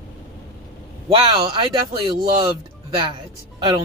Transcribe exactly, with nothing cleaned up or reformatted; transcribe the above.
Wow, I definitely loved that. I don't